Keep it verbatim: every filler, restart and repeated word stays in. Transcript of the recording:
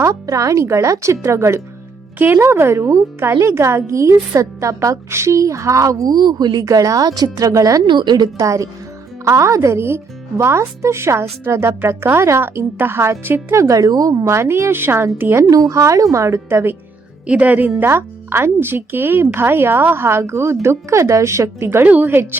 ಪ್ರಾಣಿಗಳ ಚಿತ್ರಗಳು. ಕೆಲವರು ಕಲೆಗಾಗಿ ಸತ್ತ ಪಕ್ಷಿ, ಹಾವು, ಹುಲಿಗಳ ಚಿತ್ರಗಳನ್ನು ಇಡುತ್ತಾರೆ. ಆದರೆ ವಾಸ್ತುಶಾಸ್ತ್ರದ ಪ್ರಕಾರ ಇಂತಹ ಚಿತ್ರಗಳು ಮನೆಯ ಶಾಂತಿಯನ್ನು ಹಾಳು ಮಾಡುತ್ತವೆ. ಇದರಿಂದ ಅಂಜಿಕೆ, ಭಯ ಹಾಗೂ ದುಃಖದ ಶಕ್ತಿಗಳು ಹೆಚ್ಚು.